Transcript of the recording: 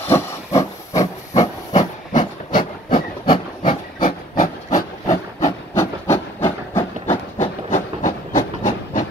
(no speech)